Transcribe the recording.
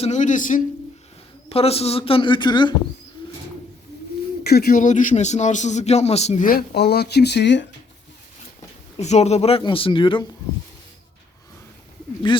Ödesin. Parasızlıktan ötürü kötü yola düşmesin, arsızlık yapmasın diye Allah kimseyi zorda bırakmasın diyorum. Biz